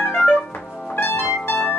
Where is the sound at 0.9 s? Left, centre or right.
Left.